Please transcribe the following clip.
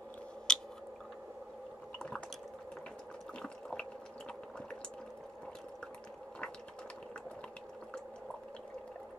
(no speech)